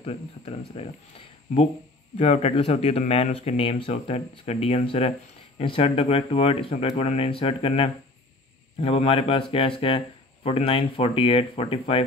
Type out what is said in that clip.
तो 70 आंसर आएगा। बुक जो है टाइटल से होती है तो मैन उसके नेम से होता है, इसका डी आंसर है। Insert the correct word, इसमें करेक्ट वर्ड हमने इंसर्ट करना है। अब हमारे पास क्या है, इसका है 49, 48, 45।